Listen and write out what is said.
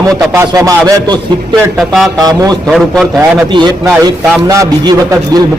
તપાસવામાં આવે તો 70% કામો સ્થળ ઉપર થયા નથી. એકના એક કામના બીજી વખત બિલ.